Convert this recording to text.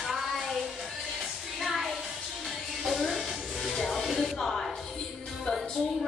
Right. Nice. Down to the side. So full.